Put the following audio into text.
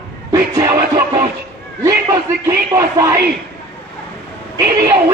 Picha ya watu wako uchi, nyimbo zikiimbwa saa hii iliyo.